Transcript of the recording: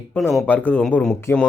இப்போ நம்ம பார்க்கிறது ரொம்ப ஒரு முக்கியமான.